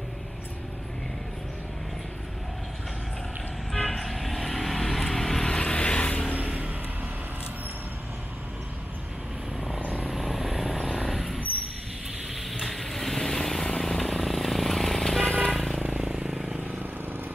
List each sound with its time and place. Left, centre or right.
3.7 s vehicle: centre
5.5 s vehicle: left
6.3 s vehicle: right
10.1 s helicopter: centre
10.9 s vehicle: centre
12.4 s vehicle: centre
15.2 s vehicle: left
15.5 s vehicle: centre
15.8 s vehicle: right